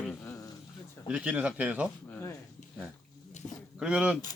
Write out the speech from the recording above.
이렇게 있는 상태에서 네. 그러면은.